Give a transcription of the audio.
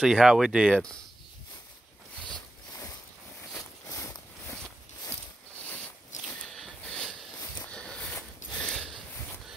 See how we did.